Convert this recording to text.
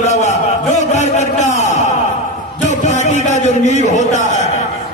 हुआ। जो कार्यकर्ता, जो पार्टी का जो नींव होता है।